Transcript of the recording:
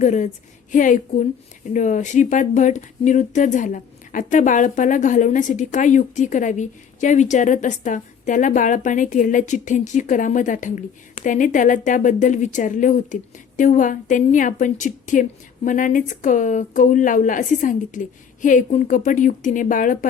गरज? हे ऐकून श्रीपाद भट निरुत्तर झाला. आता बाळप्पाला घालवण्यासाठी काय युक्ती करावी या विचारत असता त्याला बाळप्पाने केलेल्या चिठ्ठ्यांची करामत आठवली. त्याने त्याला त्याबद्दल विचारले होते. तेव्हा त्यांनी आपण चिठ्ठे मनानेच कौल लावला असे सांगितले. हे ऐकून कपट युक्तीने बाळप्पा.